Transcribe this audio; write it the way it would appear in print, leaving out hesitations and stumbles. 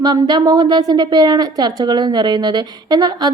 മമത മോഹൻദാസിന്റെ പേരാണ് ചർച്ചകളിൽ നിറയുന്നത്. എന്നാൽ.